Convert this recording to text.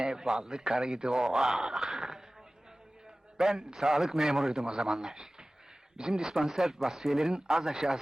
Ne ballı karıydı o, ah! Ben sağlık memuruydum o zamanlar. Bizim dispanser vasfiyelerin az aşağı.